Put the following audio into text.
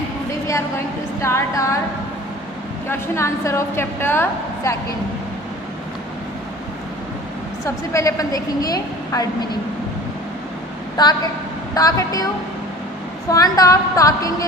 Today we are going to start our question answer of chapter second. सबसे पहले अपन देखेंगे hard meaning. Talkative, fond of talking.